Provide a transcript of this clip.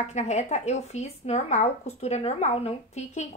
Máquina reta, eu fiz normal, costura normal, não fiquem